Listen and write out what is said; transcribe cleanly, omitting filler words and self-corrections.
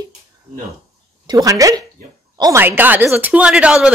No. 200? Yep. Oh my god, this is $200 worth of